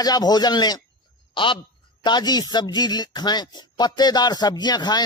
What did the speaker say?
ताजा भोजन लें, आप ताजी सब्जी खाएं, पत्तेदार सब्जियां खाएं।